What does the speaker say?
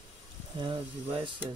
Device.